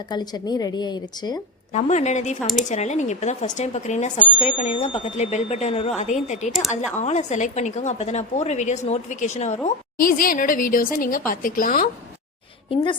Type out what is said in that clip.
தக்காளி சட்னி ரெடி ஆயிருச்சு. நம்ம அன்னநதி ஃபேமிலி சேனலில் நீங்கள் இப்போ தான் ஃபஸ்ட் டைம் பார்க்குறீங்கன்னா சப்ஸ்கிரைப் பண்ணிடுங்க. பக்கத்தில் பெல் பட்டன் வரும், அதையும் தட்டிட்டு அதில் ஆளை செலக்ட் பண்ணிக்கோங்க. அப்போ தான் நான் போடுற வீடியோஸ் நோட்டிஃபிகேஷன் வரும். ஈஸியாக என்னோட வீடியோஸை நீங்கள் பார்த்துக்கலாம். இந்த